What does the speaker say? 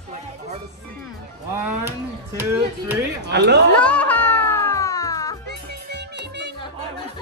One, two, three. Aloha!